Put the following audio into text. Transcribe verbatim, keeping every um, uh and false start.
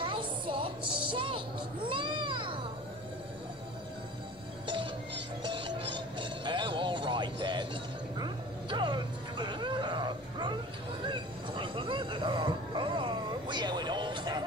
I said shake now! Oh, all right then. We owe it all to that.